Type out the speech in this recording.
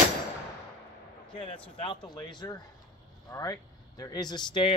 Okay, that's without the laser. All right, there is a stay.